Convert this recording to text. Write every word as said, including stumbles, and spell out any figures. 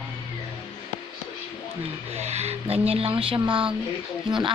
Ganyan lang siya mag ingon.